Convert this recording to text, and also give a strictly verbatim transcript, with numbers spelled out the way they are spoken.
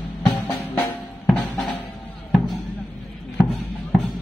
(no speech)